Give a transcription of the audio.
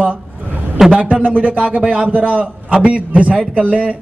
तो डॉक्टर ने मुझे कहा कि भाई आप ज़रा अभी डिसाइड कर लें।